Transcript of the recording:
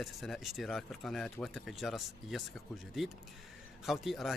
تنسى اشتراك في القناة وتفعيل الجرس يصلك كل جديد. خوتي راه.